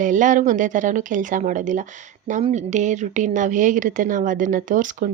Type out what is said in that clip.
ಎಲ್ಲರೂ ಒಂದೇ ಥರನೂ ಕೆಲಸ ಮಾಡೋದಿಲ್ಲ. ನಮ್ಮ ಡೇ ರುಟೀನ್ ನಾವು ಹೇಗಿರುತ್ತೆ ನಾವು ಅದನ್ನು ತೋರಿಸ್ಕೊಂಡು.